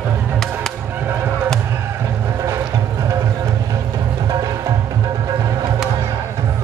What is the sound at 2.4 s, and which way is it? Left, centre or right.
Music, right.